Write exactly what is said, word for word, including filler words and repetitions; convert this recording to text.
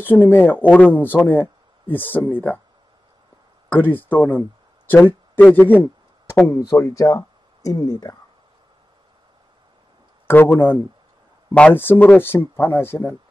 예수님의 오른손에 있습니다. 그리스도는 절대적인 통솔자입니다. 그분은 말씀으로 심판하시는.